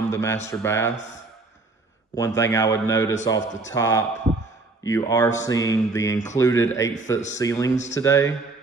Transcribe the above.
The master bath. One thing I would notice off the top, you are seeing the included 8-foot ceilings today.